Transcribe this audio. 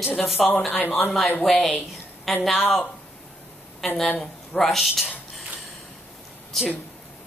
To the phone, "I'm on my way," and then rushed to.